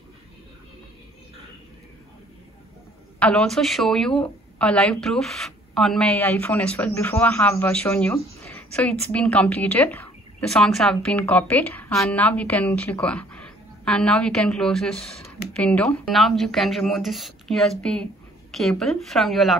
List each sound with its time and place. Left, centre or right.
3.2 s a woman's voice: centre